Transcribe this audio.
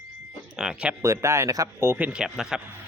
Cab เปิดได้นะครับ Open Cab นะครับ